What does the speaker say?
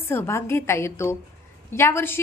सहभाग घेता येतो. यावर्षी.